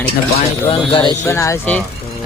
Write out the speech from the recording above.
પાણી પણ ઘરે જ બનાવે છે.